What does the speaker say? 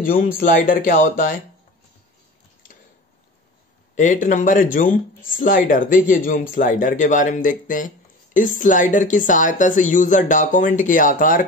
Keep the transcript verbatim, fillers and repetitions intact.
Zoom slider क्या होता है। एट नंबर है जूम स्लाइडर। देखिए जूम स्लाइडर के बारे में देखते हैं। इस स्लाइडर की सहायता से यूजर डॉक्यूमेंट के आकार।